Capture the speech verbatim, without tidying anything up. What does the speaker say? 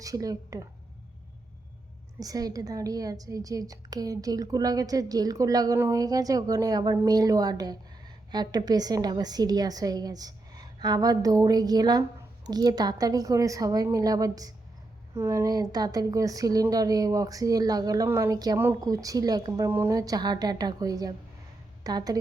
ছিল একটু সাইডে দাঁড়িয়ে আছে। এই যে জেলকো লাগাচ্ছে, জেলকো লাগানো হয়ে গেছে। ওখানে আবার মেল ওয়ার্ডে একটা পেশেন্ট আবার সিরিয়াস হয়ে গেছে। আবার দৌড়ে গেলাম, গিয়ে তাড়াতাড়ি করে সবাই মিলে আবার মানে তাড়াতাড়ি করে সিলিন্ডারে অক্সিজেন লাগালাম। মানে কেমন করছিল, একবার মনে হচ্ছে হার্ট অ্যাটাক হয়ে যাবে। তাড়াতাড়ি।